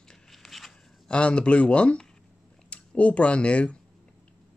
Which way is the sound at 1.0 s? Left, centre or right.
Left.